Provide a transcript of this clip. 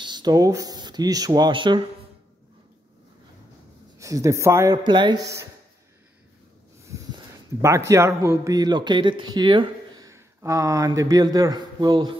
Stove, dishwasher. This is the fireplace. The backyard will be located here, and the builder will